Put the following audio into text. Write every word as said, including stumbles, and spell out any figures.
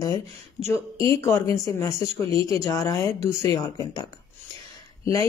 जो एक ऑर्गन से मैसेज को लेके जा रहा है दूसरे ऑर्गन तक। लाइक।